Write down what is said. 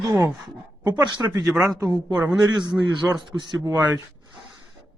Думав, по-перше, треба підібрати того упора, вони різної жорсткості бувають.